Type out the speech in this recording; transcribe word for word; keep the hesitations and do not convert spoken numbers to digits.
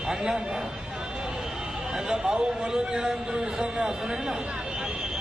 आणला ना? त्यांचा भाऊ बोलून गेला आणि तुम्ही विसरले असं नाही ना.